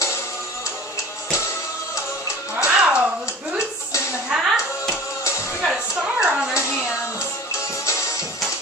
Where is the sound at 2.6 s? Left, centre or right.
Centre.